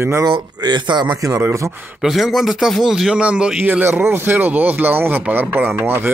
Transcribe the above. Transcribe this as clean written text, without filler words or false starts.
Dinero, esta máquina regresó. Pero si en cuanto está funcionando y el error 02 la vamos a pagar para no hacer.